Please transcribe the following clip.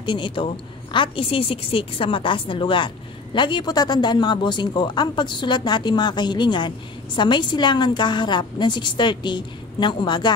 Ito at isisiksik sa mataas na lugar. Lagi po tatandaan mga bossing ko ang pagsusulat na ating mga kahilingan sa may silangan kaharap ng 6:30 ng umaga.